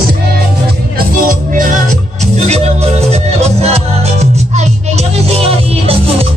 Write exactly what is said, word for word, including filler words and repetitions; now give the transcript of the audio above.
Señorita cumbia, yo quiero volver a gozar. Ay, me llame señorita.